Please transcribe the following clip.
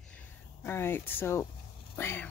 All right, so.